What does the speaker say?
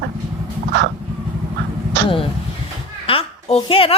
เออ อ่ะ โอเคเนาะ